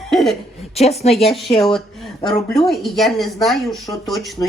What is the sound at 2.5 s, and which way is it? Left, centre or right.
Speech, centre.